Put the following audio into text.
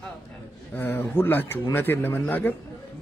ሁላችሁ እውነቴን ለመናገር።